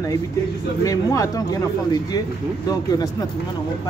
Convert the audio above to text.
Nayebi te, mais moi, en tant qu'un enfant de Dieu, donc nasi na tourna nango.